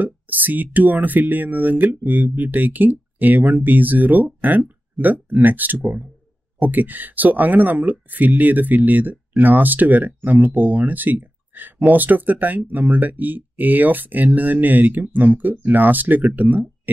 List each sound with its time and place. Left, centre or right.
0.0 s speech: right